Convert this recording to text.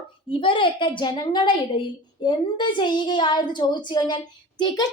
ഇവരൊക്കെ ജനങ്ങളുടെ ഇടയിൽ എന്ത് ചെയ്യുകയായിരുന്നു ചോദിച്ചു കഴിഞ്ഞാൽ തികച്ചും.